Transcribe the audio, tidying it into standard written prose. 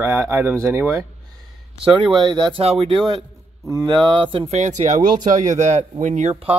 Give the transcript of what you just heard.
Items anyway. So anyway, that's how we do it. Nothing fancy. I will tell you that when your